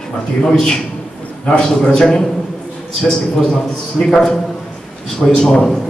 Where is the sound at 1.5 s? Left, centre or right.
Centre.